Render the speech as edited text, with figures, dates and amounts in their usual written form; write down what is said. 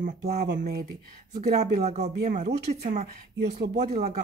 Prema plavom medi, zgrabila ga objema ručicama i oslobodila ga.